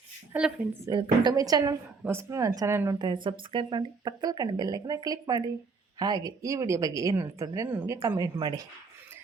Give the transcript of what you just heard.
Hello friends, welcome to my channel. ಹೊಸಬರು ನನ್ನ channel ನೋಡ್ತಾ ಸಬ್ಸ್ಕ್ರೈಬ್ ಮಾಡಿ, ಪಕ್ಕದಲ್ಲಿ ಕಂಡು ಬೆಲ್ಲೈಕನ್ನ ಕ್ಲಿಕ್ ಮಾಡಿ. ಹಾಗೆ ಈ ವಿಡಿಯೋ ಬಗ್ಗೆ ಏನು ಅಂತಂದರೆ ನನಗೆ ಕಮೆಂಟ್ ಮಾಡಿ.